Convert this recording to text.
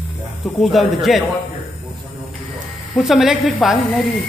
To cool down the jet. You know what? Here, we'll open the door. Put some electric fan, maybe.